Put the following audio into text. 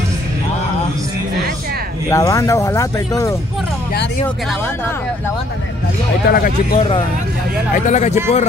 Gracias. La banda, ojalata y todo. Ya dijo que la banda la dio. Ahí está la cachiporra. Ahí está la cachiporra.